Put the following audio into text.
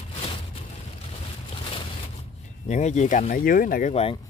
Những cái chi cành ở dưới này các bạn.